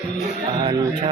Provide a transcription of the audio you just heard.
Añjali.